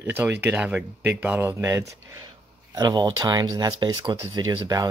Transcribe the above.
It's always good to have a big bottle of meds out of all times, and that's basically what this video is about.